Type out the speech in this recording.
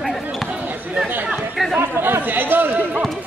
Si Idol.